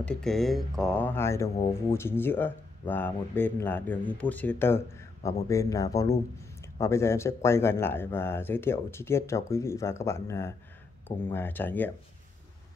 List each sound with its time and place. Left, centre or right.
0.0 s speech: centre